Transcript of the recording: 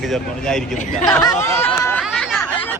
ചേർത്തോണ്ട് ഞാൻ ഇരിക്കുന്നില്ല.